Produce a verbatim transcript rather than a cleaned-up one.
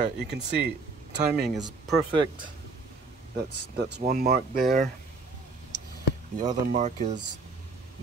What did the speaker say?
You can see timing is perfect. That's, that's one mark there. The other mark is